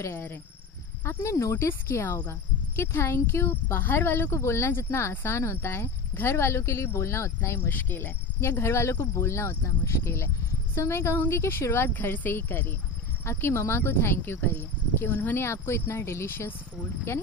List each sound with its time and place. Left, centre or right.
0.1 s speech: left
7.4 s speech: left